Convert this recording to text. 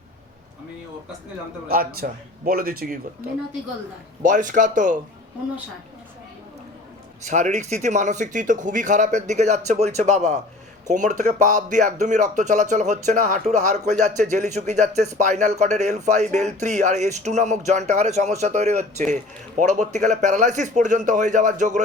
আমি ওর কাছ থেকে জানতে পারি। আচ্ছা, বলে দিচ্ছি কি করতে হবে। মিনতি গোলদার। বয়স কত? 59। শারীরিক স্থিতি, মানসিক স্থিতি তো খুবই খারাপের দিকে যাচ্ছে বলছে বাবা। কোমর থেকে পা অব্দি একদমই রক্ত চলাচল হচ্ছে না, হাঁটুর হাড় ক্ষয়ে যাচ্ছে, জেলি শুকিয়ে যাচ্ছে, স্পাইনাল কর্ডের L5, L3 আর S2 নামক জয়েন্ট হাড়ে সমস্যা তৈরি হচ্ছে। পরবর্তীকালে প্যারালাইসিস পর্যন্ত হয়ে যাওয়ার যোগ।